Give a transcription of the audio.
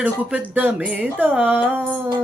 పెద్ద మేధ.